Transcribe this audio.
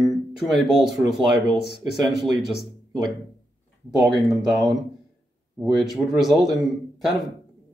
Too many bolts through the flywheels, essentially just like bogging them down, which would result in kind of